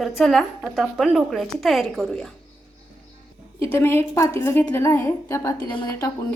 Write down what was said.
तर चला आता आपण ढोकळ्याची तयारी करूया. इथे मी एक पातेलं घेतलेलं आहे, त्या पातेल्यामध्ये टाकून.